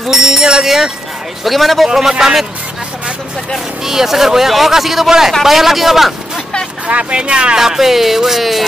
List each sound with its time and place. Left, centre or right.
0.1 s bell: centre
0.7 s a man's voice: centre
2.0 s a man's voice: centre
3.8 s speech: centre
6.9 s speech: right
7.2 s speech: right
7.5 s speech: centre